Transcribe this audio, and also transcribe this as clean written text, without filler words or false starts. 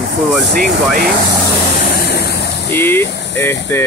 Fútbol 5 ahí. Y